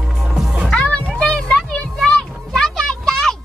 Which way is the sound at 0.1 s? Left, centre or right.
Centre.